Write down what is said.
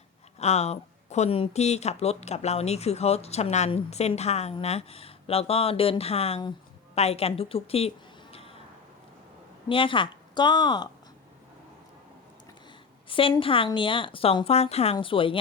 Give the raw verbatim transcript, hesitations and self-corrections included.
เอ่อคนที่ขับรถกับเรานี่คือเขาชำนาญเส้นทางนะ เราก็เดินทางไปกันทุกๆที่ เนี่ยค่ะ ก็ เส้นทางเนี้ยสองฟากทางสวยงาม